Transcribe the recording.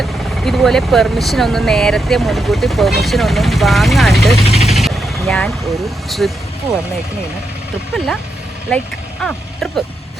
ഇതുപോലെ പെർമിഷൻ ഒന്നും നേരത്തെ മുൻകൂട്ടി പെർമിഷൻ ഒന്നും വാങ്ങാണ്ട് ഞാൻ ഒരു ട്രിപ്പ് വന്നേക്കണേണ്. ട്രിപ്പല്ല, like trip.